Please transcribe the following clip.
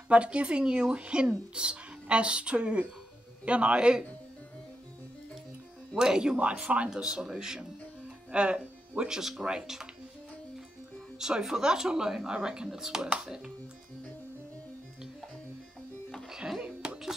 But giving you hints as to, you know, where you might find the solution, which is great. So for that alone, I reckon it's worth it. Okay, what is